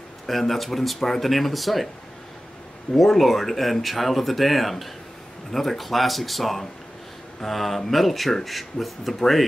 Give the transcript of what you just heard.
And that's what inspired the name of the site. Warlord and Child of the Damned, another classic song. Metal Church with The Brave.